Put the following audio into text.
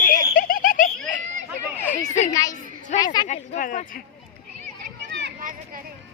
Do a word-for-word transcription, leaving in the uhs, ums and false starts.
काय काय सांगतील?